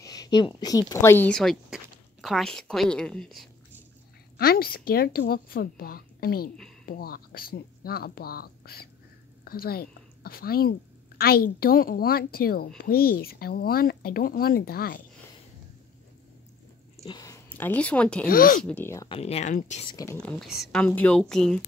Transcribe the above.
He plays like Clash of Clans. I'm scared to look for blocks, not a box. Cause like, I don't want to. Please, I don't want to die. I just want to end this video. I'm just kidding. I'm joking.